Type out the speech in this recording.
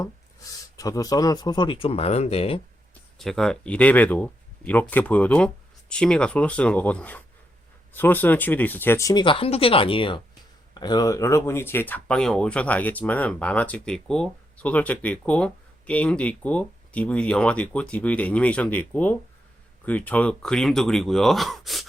저도 써놓은 소설이 좀 많은데 제가 이래봬도 이렇게 보여도 취미가 소설 쓰는 거거든요. 소설 쓰는 취미도 있어. 제가 취미가 한두 개가 아니에요. 여러분이 제 잡방에 오셔서 알겠지만은 만화책도 있고 소설책도 있고 게임도 있고 DVD 영화도 있고 DVD 애니메이션도 있고 저 그림도 그리고요.